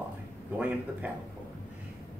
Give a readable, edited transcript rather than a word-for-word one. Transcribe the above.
Going into the panel core.